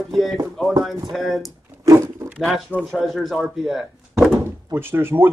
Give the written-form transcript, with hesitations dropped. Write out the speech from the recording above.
RPA from 0910 National Treasures RPA. Which there's more.